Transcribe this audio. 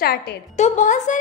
Started. तो बहुत सारे